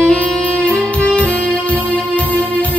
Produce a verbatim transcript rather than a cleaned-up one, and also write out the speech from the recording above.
(no speech)